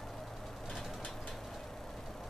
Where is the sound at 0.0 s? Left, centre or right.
Centre.